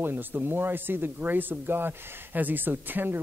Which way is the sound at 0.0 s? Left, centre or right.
Right.